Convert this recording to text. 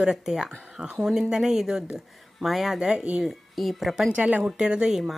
ದುರತ್ಯಯ. ಅವನಿಂದನೇ ಇದು ಮಾಯಾದ ಈ ಪ್ರಪಂಚ ಎಲ್ಲ ಹುಟ್ಟಿರೋದು ಈ.